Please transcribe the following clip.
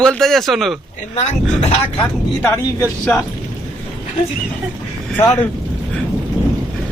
বলতে যে শোনো। নাং চুদা খান কি দাড়ি বেশা ছাড়।